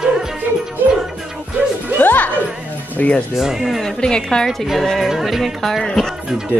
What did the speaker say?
What are you guys doing? Putting a car together. Putting a car. You did.